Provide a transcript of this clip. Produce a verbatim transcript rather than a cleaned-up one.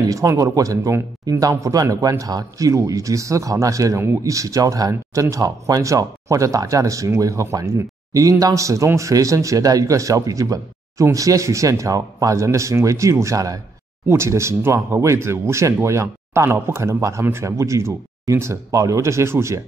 你创作的过程中，应当不断地观察、记录以及思考那些人物一起交谈、争吵、欢笑或者打架的行为和环境。你应当始终随身携带一个小笔记本，用些许线条把人的行为记录下来。物体的形状和位置无限多样，大脑不可能把它们全部记住，因此保留这些速写。